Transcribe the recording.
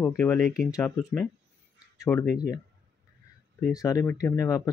वो केवल 1 इंच आप उसमें छोड़ दीजिए। तो ये सारी मिट्टी हमने वापस।